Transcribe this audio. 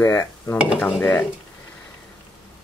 で飲んでたんで。